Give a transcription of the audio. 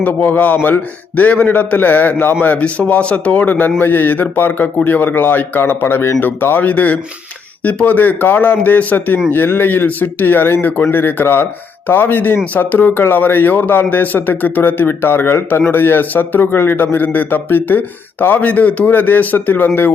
போகாமல் தேவனிடத்துல நாம விசுவாசத்தோடு நன்மையை எதிர்பார்க்கக்கூடியவர்களாய் காணப்பட வேண்டும். தாவீது இப்போது கானான் தேசத்தின் எல்லையில் சுற்றி அலைந்து கொண்டிருக்கிறார். தாவீதின் சத்துருக்கள் அவரை யோர்தான் தேசத்துக்கு துரத்தி விட்டார்கள். தன்னுடைய சத்துருக்களிடமிருந்து தப்பித்து தாவீது தூர தேசத்தில் வந்து